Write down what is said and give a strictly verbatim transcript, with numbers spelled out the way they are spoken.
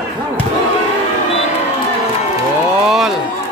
Gol.